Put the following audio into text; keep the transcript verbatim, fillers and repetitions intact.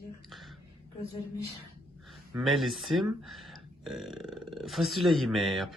Gözlerim Melis'im e, fasulye yemeği yapıyor.